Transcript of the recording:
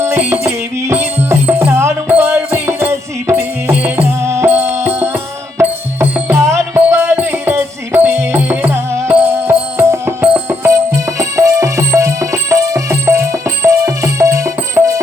இல்லை, தேவி இல்லை, நானும் வாழ்வை ரசிப்பேனா? நானும் வாழ்வை ரசிப்பேனா?